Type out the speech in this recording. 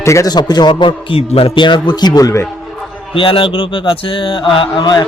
ঠিক আছে, সবকিছু হওয়ার পর কি মানে পিয়ানা কি বলবে? পিয়ানা গ্রুপের কাছে আমার।